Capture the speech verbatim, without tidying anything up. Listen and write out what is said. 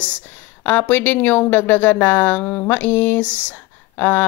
Uh, pwede nyong dagdagan ng mais, uh,